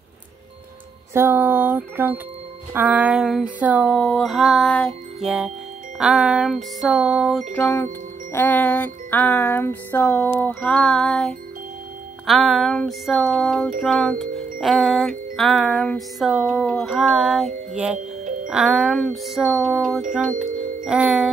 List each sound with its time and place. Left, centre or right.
1.1 s a sound: centre
2.7 s music: centre
17.9 s music: right
18.5 s music: centre